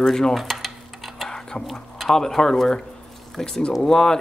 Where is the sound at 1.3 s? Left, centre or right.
Centre.